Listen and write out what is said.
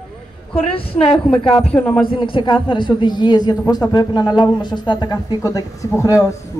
Χωρίς να έχουμε κάποιον να μας δίνει ξεκάθαρες οδηγίες για το πώς θα πρέπει να αναλάβουμε σωστά τα καθήκοντα και τις υποχρεώσεις.